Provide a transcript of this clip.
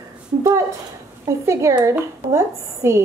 But I figured, let's see.